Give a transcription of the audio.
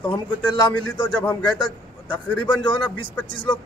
तो हमको इत्तला मिली तो जब हम गए तक तकरीबन जो है ना 20-25 लोग।